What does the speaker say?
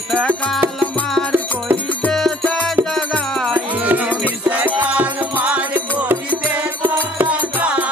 काल मार कोई देता जगाई। काल मार कोई देता।